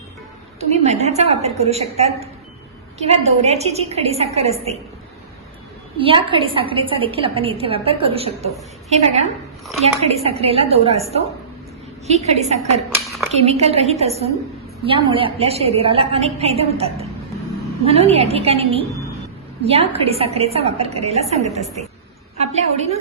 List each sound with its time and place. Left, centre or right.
0.6 s a woman's voice: right
6.0 s a woman's voice: centre
13.1 s a sound: centre
13.3 s a woman's voice: centre